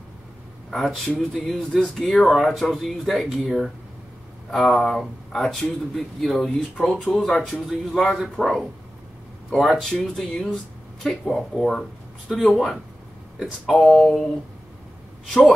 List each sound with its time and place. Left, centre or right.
0.7 s speech: centre